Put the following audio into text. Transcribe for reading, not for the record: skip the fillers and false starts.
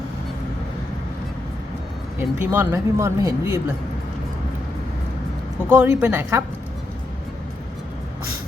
เห็นพี่ม่อนไหมพี่ม่อนไม่เห็นรีบเลย โกโก้รีบไปไหนครับ?